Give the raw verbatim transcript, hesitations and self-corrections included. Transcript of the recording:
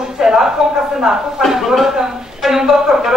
Założyciela, członka Senatu, panią Dorotę, panią doktor.